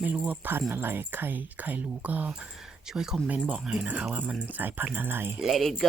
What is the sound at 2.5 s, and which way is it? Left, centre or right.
Speech, centre.